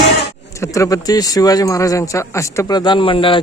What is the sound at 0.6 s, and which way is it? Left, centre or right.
A man's voice, centre.